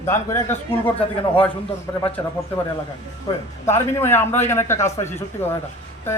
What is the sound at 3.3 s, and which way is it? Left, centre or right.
A man's voice, centre.